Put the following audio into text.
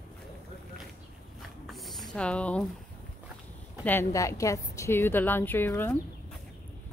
So then that gets to the laundry room.